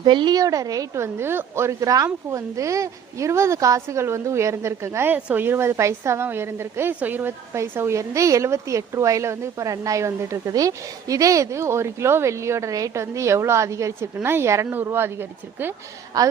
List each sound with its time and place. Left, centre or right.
0.0 s a woman's voice: right
0.3 s a woman's voice: right
7.5 s speech: right
10.5 s speech: right
16.1 s a woman's voice: right